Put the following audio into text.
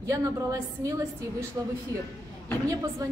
Я набралась смелости и вышла в эфир. И мне позвонили.